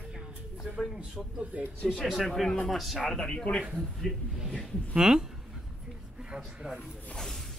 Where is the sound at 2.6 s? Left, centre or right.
Centre.